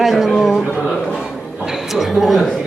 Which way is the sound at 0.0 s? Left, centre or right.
Centre.